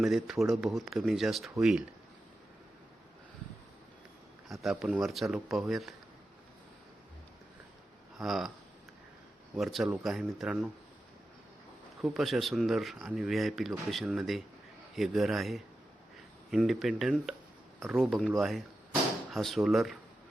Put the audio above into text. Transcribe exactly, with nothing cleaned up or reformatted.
मध्ये थोडं बहुत कमी जास्त होईल. आता आपण वरचा लुक पाहूयात. हा वरचा लुक आहे मित्रांनो. खूप अशा सुंदर आणि V I P लोकेशनमध्ये हे घर आहे. Independent row bungalow आहे हा. सोलर.